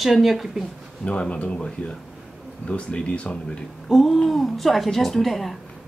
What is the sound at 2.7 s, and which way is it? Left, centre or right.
Speech, left.